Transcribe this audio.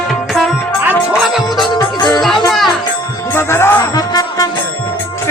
আর ছোয়াকে মতো তুমি কিছু যাও না। কোথা।